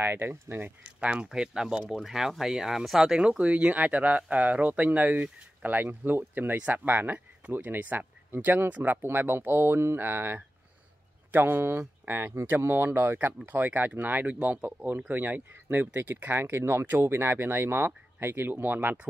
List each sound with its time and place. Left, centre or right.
0.0 s speech: right
0.8 s speech: centre